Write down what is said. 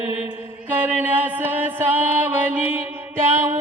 करण्यास सावली त्या.